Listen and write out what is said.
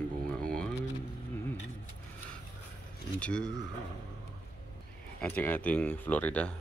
Bunga 1, 2. At yung ating Florida.